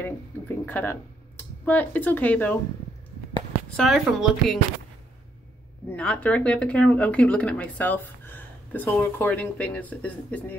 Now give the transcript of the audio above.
Being cut up. But it's okay though. Sorry if I'm looking not directly at the camera. I keep looking at myself. This whole recording thing is new.